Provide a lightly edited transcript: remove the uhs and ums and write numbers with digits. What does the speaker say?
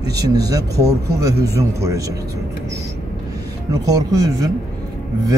İçinize korku ve hüzün koyacaktır diyor. Şimdi korku, hüzün ve